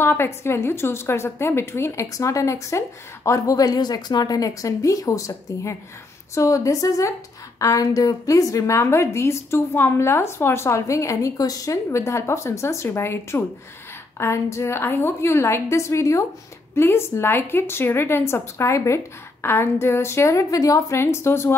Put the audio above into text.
आप x की value choose कर सकते हैं between x naught and xn, और वो values x naught and xn भी हो सकती हैं। So this is it, and please remember these two formulas for solving any question with the help of Simpson's 3/8 rule. And I hope you like this video. Please like it, share it and subscribe it, and share it with your friends, those who